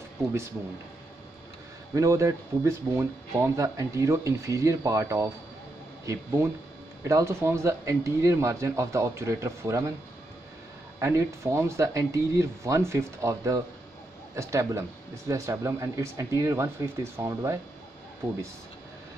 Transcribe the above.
Pubis bone. We know that pubis bone forms the anterior inferior part of hip bone. It also forms the anterior margin of the obturator foramen, and it forms the anterior 1/5 of the acetabulum. This is the acetabulum, and its anterior 1/5 is formed by pubis.